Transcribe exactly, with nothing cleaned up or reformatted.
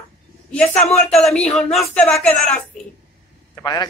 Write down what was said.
Y esa muerte de mi hijo no se va a quedar así. De manera